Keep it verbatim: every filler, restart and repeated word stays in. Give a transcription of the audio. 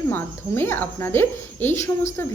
মাধ্যমে আপনাদের এই সমস্ত।